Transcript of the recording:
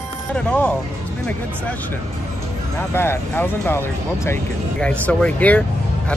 Not at all. It's been a good session. Not bad. $1,000. We'll take it. Guys, so we're here at